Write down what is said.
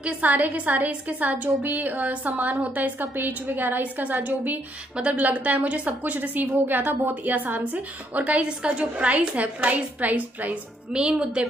के सारे के सारे इसके साथ जो भी सामान होता है, इसका पेज वगैरह, इसका साथ जो भी मतलब लगता है, मुझे सब कुछ रिसीव हो गया था बहुत ही आसान से। और गाइज इसका जो प्राइस है, प्राइस मेन मुद्दे।